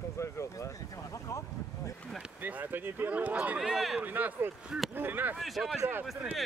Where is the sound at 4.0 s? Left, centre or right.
Right.